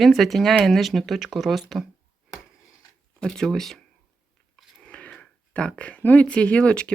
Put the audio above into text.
Він затіняє нижню точку росту. Оцю ось. Так, ну і ці гілочки.